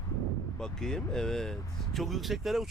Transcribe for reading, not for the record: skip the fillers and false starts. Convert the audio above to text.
Bakayım, evet. Çok yükseklere.